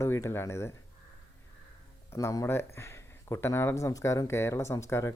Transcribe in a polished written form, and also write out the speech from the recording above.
വീട്ടിലാണിത്. നമ്മുടെ കുട്ടനാടൻ സംസ്കാരവും കേരള സംസ്കാരമൊക്കെ.